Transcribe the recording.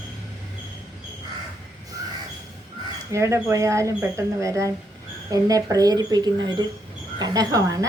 എവിടെ പോയാലും പെട്ടെന്ന് വരാൻ എന്നെ പ്രേരിപ്പിക്കുന്ന ഒരു ഘടകമാണ്.